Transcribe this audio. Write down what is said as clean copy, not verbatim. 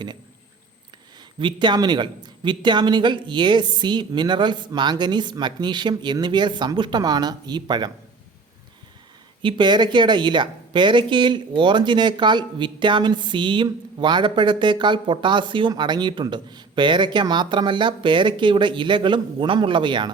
വിറ്റാമിനുകൾ A, C, minerals, manganese, magnesium എന്നിവയാൽ സമ്പുഷ്ടമാണ് ഈ പഴം. ഈ പേരക്കയുടെ ഇല. പേരയ്ക്കയിൽ ഓറഞ്ചിനേക്കാൾ വിറ്റാമിൻ സിയും വാഴപ്പഴത്തേക്കാൾ പൊട്ടാസ്യവും അടങ്ങിയിട്ടുണ്ട്. പേരയ്ക്ക മാത്രമല്ല, പേരയ്ക്കയുടെ ഇലകളും ഗുണമുള്ളവയാണ്.